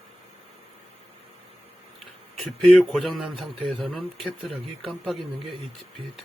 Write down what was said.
GPU 고장난 상태에서는 Caps Lock이 깜빡이는 게 HP의.